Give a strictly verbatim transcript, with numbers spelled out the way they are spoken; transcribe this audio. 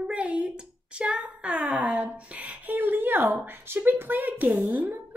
Great job. Hey, Leo, should we play a game?